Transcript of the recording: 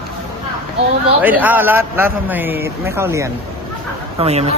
โอ้ เฮ้ยอ้าวแล้วทำไมไม่เข้าเรียนทำไมยังไม่